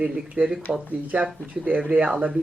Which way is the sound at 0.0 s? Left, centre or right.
Right.